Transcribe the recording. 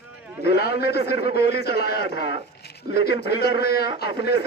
बिलाल ने तो सिर्फ गोली चलाया था, लेकिन फील्डर ने अपने।